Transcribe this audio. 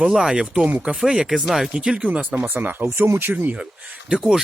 Волає в тому кафе, яке знають не тільки у нас на Масанах, а у всьому Чернігові, де кожен.